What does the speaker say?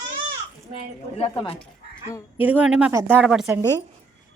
ఇదిగోండి మా పెద్ద ఆడపడుచండి.